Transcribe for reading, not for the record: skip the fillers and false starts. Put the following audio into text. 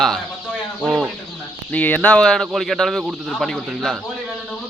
10 வகையான கோழி பண்ணிட்டு இருக்கோம்ண்ணே. நீங்கள் என்ன வகையான கோழி கேட்டாலுமே பண்ணி கொடுத்துருவீங்களா? கோழி வேணுன்றவங்களுக்கு.